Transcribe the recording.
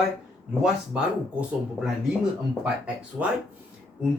Luas baru 0.54 XY.